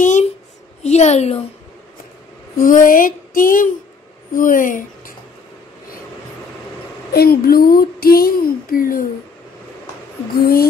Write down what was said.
Team yellow, red team red, and blue team blue, green.